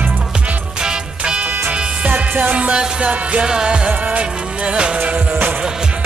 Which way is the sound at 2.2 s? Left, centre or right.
Right.